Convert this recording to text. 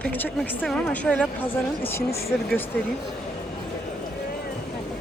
Pek çekmek istemiyorum ama şöyle pazarın içini size bir göstereyim.